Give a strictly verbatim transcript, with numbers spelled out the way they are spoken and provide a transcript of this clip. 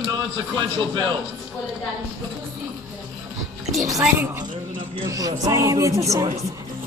Non-sequential build. There's enough here for us all to enjoy.